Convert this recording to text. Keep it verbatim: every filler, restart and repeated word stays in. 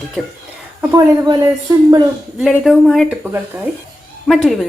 അപ്പോൾ ഇതുപോലെ സിമ്പിളും ലളിതവുമായ ടിപ്പുകൾക്കായി മറ്റൊരു.